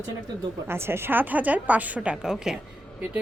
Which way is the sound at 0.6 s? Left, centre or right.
Right.